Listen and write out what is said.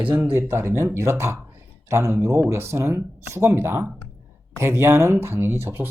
레전드에 따르면 이렇다 라는 의미로 우리가 쓰는 숙어입니다. That 이하는 당연히 접속사.